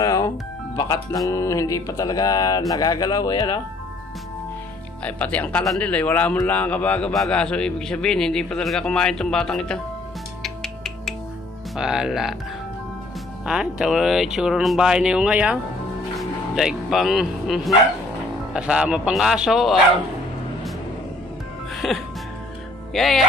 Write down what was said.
Oh, bakat ng hindi pa talaga nagagalaw, ayan oh. Ay pati ang kalan nila, ay wala mo lang kabaga-baga. So ibig sabihin, hindi pa talaga kumain tong batang ito. Wala. Ay, ito itsura ng bahay ni Ungay, ah. Daig pang, kasama pang aso, oh. Yeah.